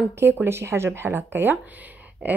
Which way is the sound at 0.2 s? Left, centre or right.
Right.